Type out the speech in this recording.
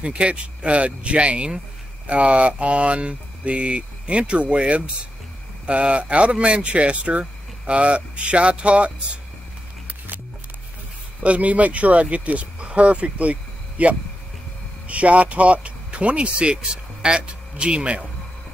Can catch Jane on the interwebs out of Manchester, Shytots. Let me make sure I get this perfectly. Yep. Shytot26 at Gmail.